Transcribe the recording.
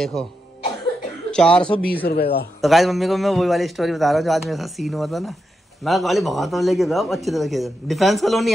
देखो 420 रुपए का। तो गाइस मम्मी को मैं वही वाली स्टोरी बता रहा हूँ जो आज मेरे साथ सीन हुआ था ना। मैं गाड़ी भगाता हूँ लेके गया अच्छे तरीके से, डिफेंस कॉलोनी।